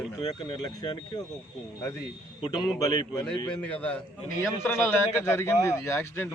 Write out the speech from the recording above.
ప్రభుత్వం యొక్క నిర్లక్ష్యానికి ఒక అది కుటుంబం బలైపోయింది. బలైపోయింది కదా. నియంత్రణ లేక జరిగింది ఇది యాక్సిడెంట్.